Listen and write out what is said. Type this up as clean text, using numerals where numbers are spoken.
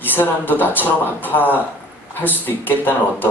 이 사람도 나처럼 아파할 수도 있겠다는 어떤.